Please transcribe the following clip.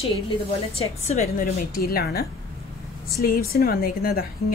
ഷെയ്ഡിൽ ഇതുപോലെ ചെക്സ് വരുന്നൊരു മെറ്റീരിയലാണ്. സ്ലീവ്സിന് വന്നേക്കുന്നത്.